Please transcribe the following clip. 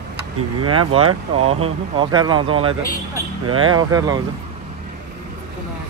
यहाँ भयो, अप्ठ्यारो लाउँछ मलाई त, ए अप्ठ्यारो लाउँछ।